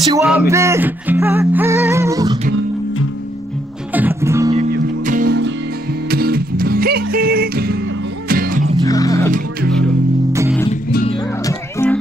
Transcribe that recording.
You a bit.